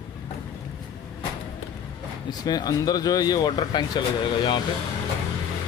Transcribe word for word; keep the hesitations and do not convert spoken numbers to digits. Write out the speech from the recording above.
इसमें अंदर जो है ये वाटर टैंक चला जाएगा यहाँ पे।